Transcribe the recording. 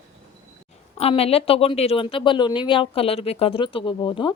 ಆಮೇಲೆ ತೊಗೊಂಡಿರುವಂಥ ಬಲೂನ್ ನೀವು ಯಾವ ಕಲರ್ ಬೇಕಾದರೂ ತೊಗೋಬೋದು.